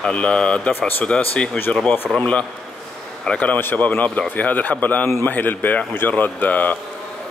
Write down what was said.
الدفع السداسي ويجربوها في الرملة. على كلام الشباب انه ابدعوا في هذه الحبة. الآن ما هي للبيع، مجرد.